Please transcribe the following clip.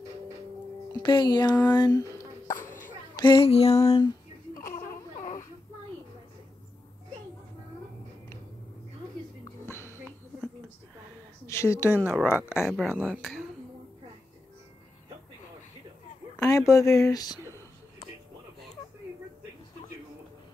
Big yawn. Big yawn. She's doing the rock eyebrow look. Eye boogers.